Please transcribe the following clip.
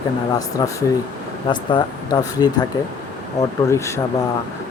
না, রাস্তাটা ফ্রি থাকে। অটোরিকশা বা।